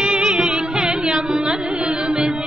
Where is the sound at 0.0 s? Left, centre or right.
Centre.